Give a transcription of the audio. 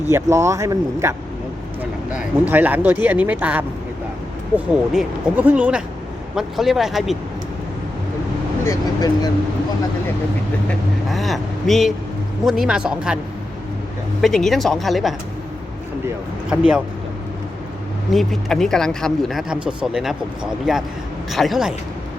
เหยียบล้อให้มันหมุนกลับ ถอยหลังได้ หมุนถอยหลังโดยที่อันนี้ไม่ตาม ไม่ตาม โอ้โห นี่ผมก็เพิ่งรู้นะ มันเขาเรียกว่าอะไรไฮบริด เรียกไม่เป็นกันผมว่าน่าจะเรียกไม่ผิดเลย มีงวดนี้มาสองคัน เป็นอย่างนี้ทั้งสองคันเลยป่ะ คันเดียว คันเดียว นี่พี่อันนี้กำลังทำอยู่นะทำสดๆเลยนะ ผมขออนุญาต ขายเท่าไหร่